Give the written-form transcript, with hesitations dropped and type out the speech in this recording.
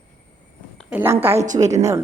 എല്ലാം കായ്ച്ചു വരുന്നേ ഉള്ളൂ.